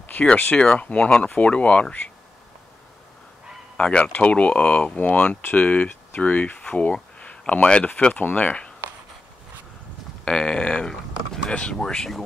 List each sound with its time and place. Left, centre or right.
0.0 s a sound: left
0.3 s speech: left
3.7 s speech: centre
10.2 s speech: centre